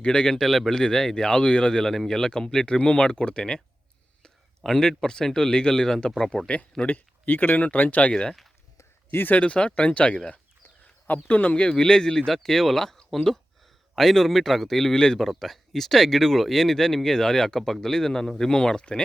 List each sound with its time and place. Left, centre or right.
0.0 s speech: centre
0.3 s a man's voice: centre
6.8 s speech: left
8.1 s a man's voice: centre; by 11.5 s left
11.5 s a man's voice: centre